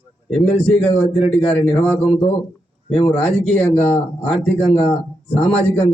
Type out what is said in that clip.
MLC Reddy గారి నిర్వాహకంతో మేము రాజకీయంగా, ఆర్థికంగా, సామాజికంగా.